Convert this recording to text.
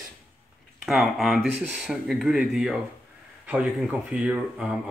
Now, this is a good idea of how you can configure a